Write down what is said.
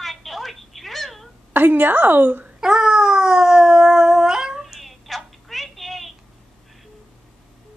I know it's true. I know. Yeah, talk to Chrissy.